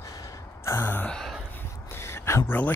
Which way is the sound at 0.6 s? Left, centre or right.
Left.